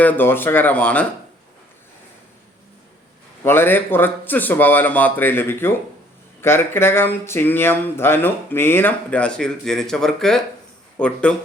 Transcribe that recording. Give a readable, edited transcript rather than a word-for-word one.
ദോഷകരമാണ്. വളരെ കുറച്ച് ശുഭഫലം മാത്രമേ ലഭിക്കൂ. കർക്കിടകം, ചിങ്ങം, ധനു, മീനം രാശിയിൽ ജനിച്ചവർക്ക് ഒട്ടും